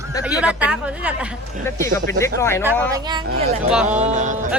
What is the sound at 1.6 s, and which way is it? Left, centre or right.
Speech, centre.